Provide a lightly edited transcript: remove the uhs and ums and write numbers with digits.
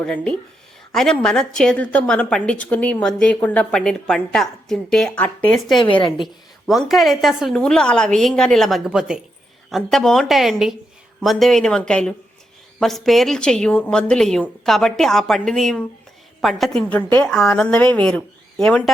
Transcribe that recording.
చూడండి. అయినా మన చేతులతో మనం పండించుకుని మందు వేయకుండా పండిన పంట తింటే ఆ టేస్టే వేరండి. వంకాయలు అయితే అసలు నూనెలో అలా వేయంగానే ఇలా మగ్గిపోతాయి, అంత బాగుంటాయండి మందు వేయని వంకాయలు. మరి స్పేర్లు చెయ్యం, మందులు వేయం కాబట్టి ఆ పండిని పంట తింటుంటే ఆ ఆనందమే వేరు. ఏమంటారు?